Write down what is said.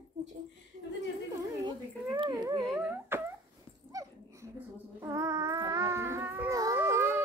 मेरे को सुबह सुबह।